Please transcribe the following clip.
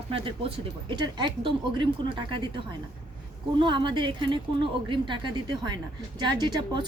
আপনাদের পৌঁছে দেবো। এটার একদম অগ্রিম কোনো টাকা দিতে হয় না, কোনো আমাদের এখানে কোনো অগ্রিম টাকা দিতে হয় না। যার যেটা পছন্দ।